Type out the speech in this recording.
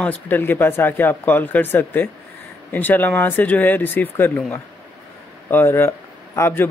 Hospital के पास आके आप कॉल कर सकते, इंशाल्लाह वहाँ से जो है रिसीव कर लूँगा। और आप जो।